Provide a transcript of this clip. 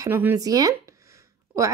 طحنوه مزيان.